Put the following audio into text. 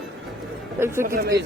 Także git, git.